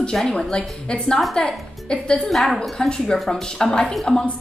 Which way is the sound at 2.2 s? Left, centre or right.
Centre.